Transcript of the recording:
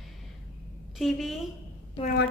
TV? You want to watch?